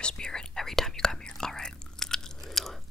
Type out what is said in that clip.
Spirit every time you come here, alright?